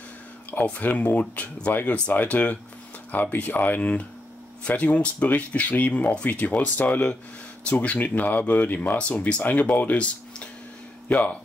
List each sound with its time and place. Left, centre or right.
0.5 s speech: left